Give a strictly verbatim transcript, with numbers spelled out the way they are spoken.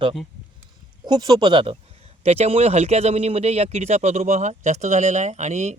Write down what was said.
खूप सोपं जातं. त्याच्यामुळे हलक्या जमिनीमध्ये या किडीचा प्रादुर्भाव हा जास्त झालेला आहे आणि.